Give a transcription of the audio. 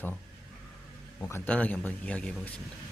뭐 간단하게 한번 이야기해 보겠습니다.